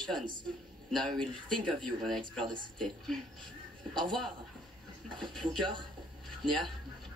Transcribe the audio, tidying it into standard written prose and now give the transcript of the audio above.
Now I will think of you when I explore the city. Au revoir. Booker, Nia.